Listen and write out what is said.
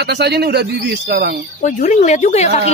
Atas aja nih udah didih sekarang. Oh, juri ngeliat juga ya kaki.